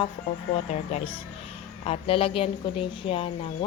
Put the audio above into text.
Of water, guys. At lalagyan ko din siya ng